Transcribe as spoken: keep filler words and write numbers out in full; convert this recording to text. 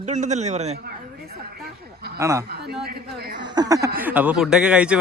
Food ഉണ്ടെന്നല്ലേ നീ പറഞ്ഞേ? ആണോ? അപ്പൊ ഫുഡൊക്കെ കഴിച്ച്.